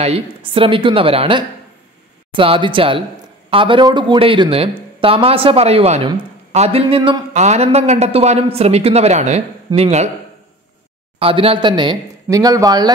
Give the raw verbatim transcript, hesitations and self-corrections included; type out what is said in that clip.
ശ്രമിക്കുന്നവരാണ്. സാധിച്ചാൽ അവരോടുകൂടെ ഇരുന്ന് തമാശ പറയുവാനും അതിൽ നിന്നും ആനന്ദം കണ്ടെത്തുവാനും ശ്രമിക്കുന്നവരാണ് നിങ്ങൾ. അതിനാൽ തന്നെ നിങ്ങൾ വളരെ